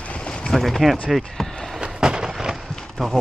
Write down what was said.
It's like I can't take the whole